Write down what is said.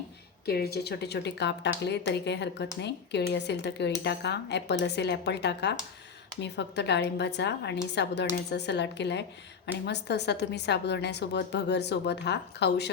केळीचे छोटे छोटे काप टाकले तरी काही हरकत नाही. केळी असेल तर केळी टाका, ॲपल असेल ॲपल टाका. मी फक्त डाळिंबाचा आणि साबुदाण्याचा सलाड केला आहे आणि मस्त असा तुम्ही साबुदाण्यासोबत, भगरसोबत हा खाऊ शकता.